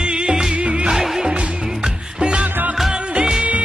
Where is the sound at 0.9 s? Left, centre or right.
Centre.